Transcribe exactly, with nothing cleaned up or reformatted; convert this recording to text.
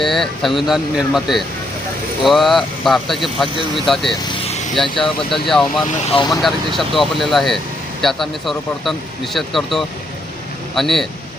संविधान निर्माते व भारताचे भाग्यविधाते यांच्याबद्दल जे अवमान अवमानकारक जे शब्द वापरलेला आहे, त्याचा मी सर्वप्रथम निषेध करतो आणि.